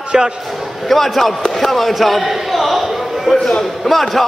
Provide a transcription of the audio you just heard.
Josh. Come on, Tom. Come on, Tom. Come on, Tom.